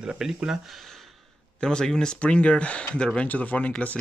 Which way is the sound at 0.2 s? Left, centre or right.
Centre.